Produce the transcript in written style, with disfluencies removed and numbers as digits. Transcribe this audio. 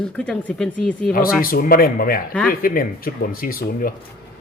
คือจังสิเป็น44 เอา เพราะว่า 40มาเน้นมาแม่ ฮะ คือเน้นชุดบน40อยู่